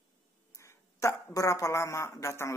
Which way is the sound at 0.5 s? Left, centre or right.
Left.